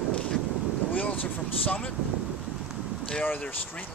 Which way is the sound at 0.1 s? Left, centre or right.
Left.